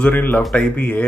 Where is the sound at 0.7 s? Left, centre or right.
Left.